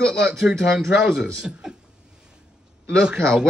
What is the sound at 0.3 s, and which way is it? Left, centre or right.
A man's voice, centre.